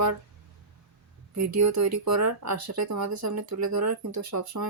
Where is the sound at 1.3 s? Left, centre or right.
Right.